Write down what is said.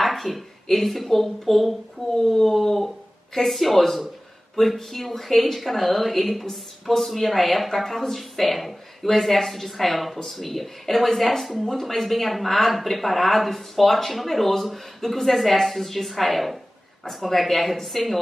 Ele ficou um pouco receoso, porque o rei de Canaã, ele possuía na época carros de ferro, e o exército de Israel não possuía. Era um exército muito mais bem armado, preparado e forte e numeroso do que os exércitos de Israel. Mas quando a guerra é do Senhor,